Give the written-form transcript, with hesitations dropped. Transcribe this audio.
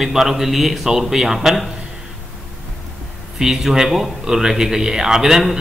उम्मीदवारों के लिए 100 रुपये यहाँ पर फीस जो है वो रखी गई है। आवेदन।